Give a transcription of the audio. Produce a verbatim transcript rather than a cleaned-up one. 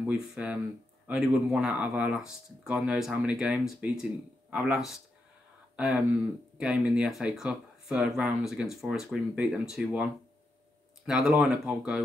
We've um, only won one out of our last God knows how many games, beating our last um, game in the F A Cup, third round was against Forest Green, beat them two one. Now the lineup I'll go